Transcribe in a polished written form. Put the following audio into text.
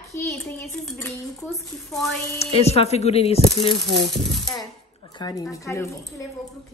Aqui tem esses brincos que foi... Esse foi a figurinista que levou. É. A Karine que levou. Que levou pro